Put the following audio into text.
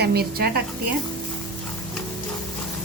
त्या मिरच्या टाकते.